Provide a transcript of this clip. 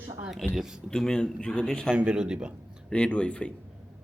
এই যে তুমি শিখে দিয়ে স্বামী বেরো দিবা, রেড ওয়াইফাই।